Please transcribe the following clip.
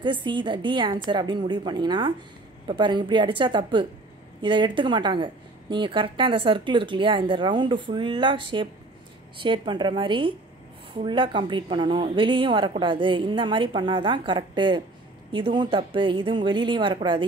C the D answer அப்படின்னு முடிவு பண்ணிங்கன்னா, இப்போ பாருங்கள், இப்படி அடித்தா தப்பு, இதை எடுத்துக்க மாட்டாங்க. நீங்கள் கரெக்டாக அந்த சர்க்கிள் இருக்கு இல்லையா, இந்த ரவுண்டு ஃபுல்லாக ஷேட் பண்ணுற மாதிரி ஃபுல்லாக கம்ப்ளீட் பண்ணணும். வெளியும் வரக்கூடாது. இந்த மாதிரி பண்ணாதான் கரெக்டு. இதுவும் தப்பு, இதுவும் வெளியிலையும் வரக்கூடாது.